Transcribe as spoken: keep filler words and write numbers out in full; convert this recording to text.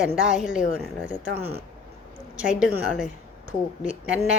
ยนด้ายให้เร็วเนี่ยเราจะต้อง ใช้ดึงเอาเลย ผูกดิแน่นๆ